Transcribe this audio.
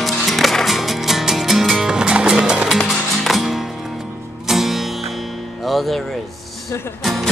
Oh, there is.